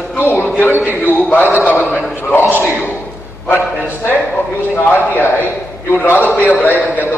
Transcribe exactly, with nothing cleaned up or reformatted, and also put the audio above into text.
A tool given to you by the government which belongs to you, but instead of using R T I, you would rather pay a bribe and get the